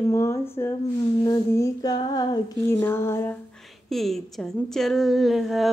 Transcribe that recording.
मौसम नदी का किनारा, ये चंचल।